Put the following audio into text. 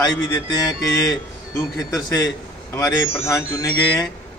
भी देते हैं कि ये दून क्षेत्र से हमारे प्रधान चुने गए हैं।